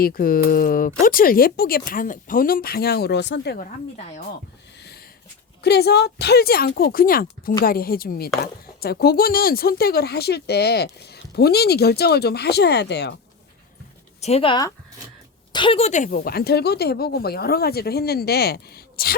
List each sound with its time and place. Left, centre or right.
0.0 s speech: left
5.6 s speech: left
14.2 s speech: left